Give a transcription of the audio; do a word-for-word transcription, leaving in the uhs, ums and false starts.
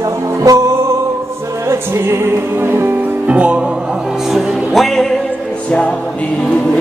不是情，我是为想你。